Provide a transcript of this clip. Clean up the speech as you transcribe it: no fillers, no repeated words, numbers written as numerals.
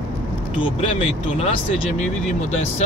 To breme i to nasljeđe mi vidimo da je